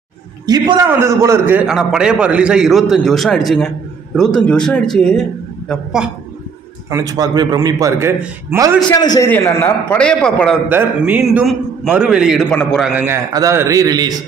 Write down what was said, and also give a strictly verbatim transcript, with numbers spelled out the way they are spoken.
இப்போ தான் வந்தது போல இருக்குது. ஆனால் படையப்பா ரிலீஸ் ஆகி இருபத்தஞ்சி வருஷம் ஆயிடுச்சுங்க. இருபத்தஞ்சி வருஷம் ஆயிடுச்சு. எப்பா நினச்சி பார்க்கவே பிரமிப்பாக இருக்குது. மகிழ்ச்சியான செய்தி என்னென்னா, படையப்பா படத்தை மீண்டும் மறு வெளியீடு பண்ண போகிறாங்கங்க. அதாவது ரீ ரிலீஸ்.